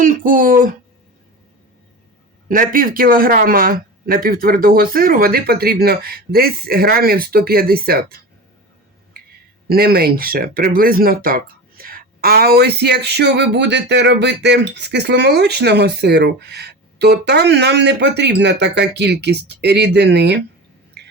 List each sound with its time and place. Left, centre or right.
0.0 s a sound: right
2.5 s speech: right
9.6 s speech: right